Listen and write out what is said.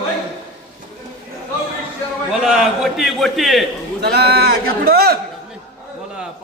बोला, गोटी गोटी. चला, घ्या पुढं. बोला.